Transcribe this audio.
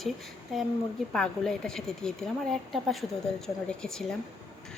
তাই আমি মুরগির পাগুলো এটার সাথে দিয়ে দিলাম, আর একটা পা শুধু ওদের জন্য রেখেছিলাম।